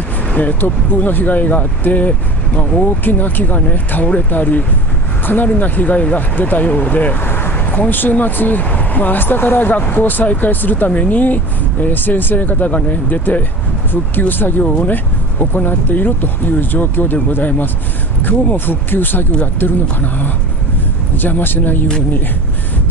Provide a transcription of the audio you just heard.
突風の被害があって、大きな木がね倒れたり、かなりな被害が出たようで、今週末、明日から学校再開するために、先生方がね出て復旧作業をね行っているという状況でございます。今日も復旧作業やってるのかな。邪魔しないように。